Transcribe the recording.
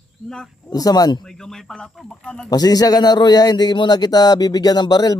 Naku, Unsa man? May gamay pala to. Baka Pasensya ka na, Roy, ha? Hindi mo na kita bibigyan ng baril.